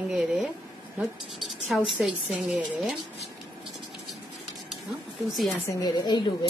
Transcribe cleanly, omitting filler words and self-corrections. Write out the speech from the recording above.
ခဲ့တယ်နော်၊ 6စိတ်ဆင်းခဲ့တယ်နော်၊ 2 cm ဆင်းခဲ့တယ်။ အဲ့လိုပဲ။